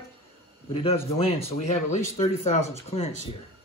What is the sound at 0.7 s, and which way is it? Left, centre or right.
Speech, left.